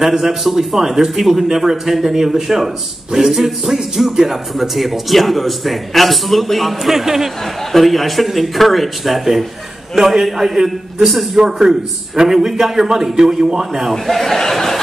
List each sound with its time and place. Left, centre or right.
0.0 s a man's voice: centre
6.8 s a man's voice: centre
7.7 s a man's voice: centre
11.4 s a man's voice: right
12.2 s a man's voice: centre
14.0 s speech: centre